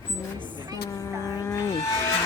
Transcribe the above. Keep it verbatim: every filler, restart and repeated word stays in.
Nice.